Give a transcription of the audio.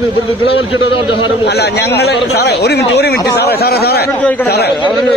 അല്ല, ഞങ്ങള് സാറേ ഒരു മിനിറ്റ്, ഒരു മിനിറ്റ് സാറേ, സാറേ, സാറേ, സാറേ.